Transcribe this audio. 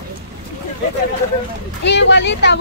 Igualita.